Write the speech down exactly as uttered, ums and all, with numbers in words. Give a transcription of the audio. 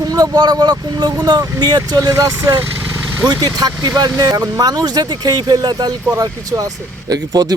কুমড়ো বড় বড় কুমড়োগুলো নিয়ে চলে যাচ্ছে, ভুইতে থাকতে পারি না। এখন মানুষ যদি খেয়ে ফেললে তাহলে করার কিছু আছে? এ কি প্রতি?